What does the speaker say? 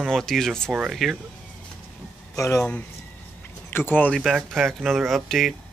Don't know what these are for right here, but good quality backpack. Another update.